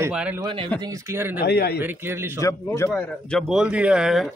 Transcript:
Viral हुआ and everything is clear in the very clearly. जब बोल दिया है।